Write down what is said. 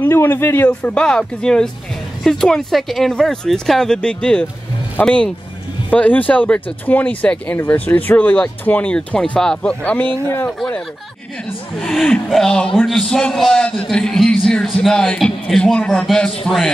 I'm doing a video for Bob because, you know, it's his 22nd anniversary. It's kind of a big deal. I mean, but who celebrates a 22nd anniversary? It's really like 20 or 25, but I mean, you know, whatever. Yes. We're just so glad that he's here tonight. He's one of our best friends.